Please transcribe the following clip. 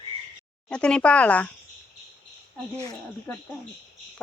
എത്തിനി പാള? അത് കട്ടാണ്.